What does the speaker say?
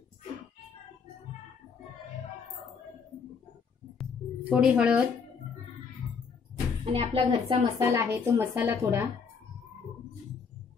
थोडी हळद आणि आपला घरचा मसाला आहे तो मसाला थोडा.